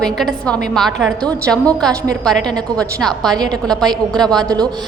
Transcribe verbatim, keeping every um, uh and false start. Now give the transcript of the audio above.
వెంకటస్వామి మాట్లాడుతూ జమ్మూ కాశ్మీర్ పర్యటనకు వచ్చిన పర్యాటకులపై ఉగ్రవాదులు.